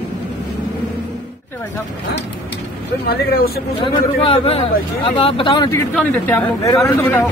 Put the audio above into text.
भाई साहब, मालिक रहा उससे पूछो। अब आप बताओ ना, टिकट क्यों नहीं देते आप लोग? कारण तो बताओ।